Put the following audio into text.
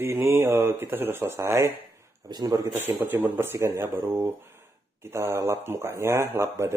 Ini kita sudah selesai. Habis ini baru kita simpan-simpan bersihkan ya, baru kita lap mukanya, lap badan.